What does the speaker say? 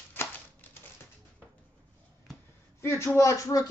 Future Watch rookie.